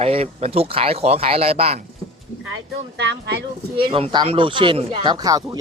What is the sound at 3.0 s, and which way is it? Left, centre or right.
Speech, right.